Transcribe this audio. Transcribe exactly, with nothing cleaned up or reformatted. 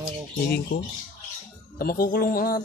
Higing ko. Tama kukulong mo na.